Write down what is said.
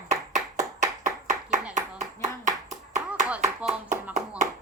กินแล้วกระปอม ยัง อ้าก้อยกระปอมใส่หมักม่วง